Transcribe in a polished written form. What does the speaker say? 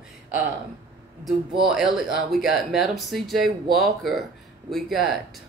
Dubois, we got Madam C.J. Walker. We got